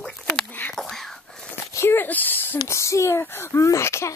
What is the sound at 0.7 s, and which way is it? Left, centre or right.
Whispering, centre.